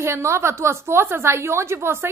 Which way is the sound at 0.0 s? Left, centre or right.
Right.